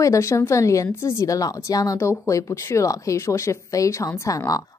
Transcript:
的身份，连自己的老家呢都回不去了，可以说是非常惨了。